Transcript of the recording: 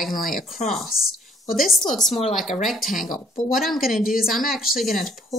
Diagonally across. Well, this looks more like a rectangle, but what I'm going to do is I'm actually going to pull